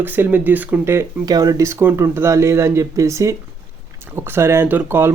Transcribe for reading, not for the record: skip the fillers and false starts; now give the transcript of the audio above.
Sale మీద తీసుకుంటే ఇంకేమైనా డిస్కౌంట్ ఉంటుందా లేదా అని చెప్పేసి ఒకసారి ఆయనతో కాల్.